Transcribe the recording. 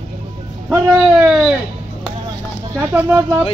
Hurray! Captain.